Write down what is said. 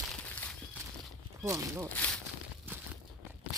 ท่วงโลด